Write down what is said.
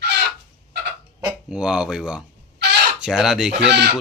वाह भाई वाह, चेहरा देखिए बिल्कुल।